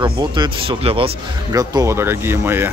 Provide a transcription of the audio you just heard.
Работает, все для вас готово, дорогие мои.